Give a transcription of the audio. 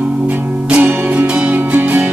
(no speech)